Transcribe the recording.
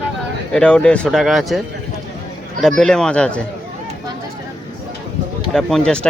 এটাও 150 টাকা আছে। এটা বেলে মাছ আছে, এটা 50 টাকা।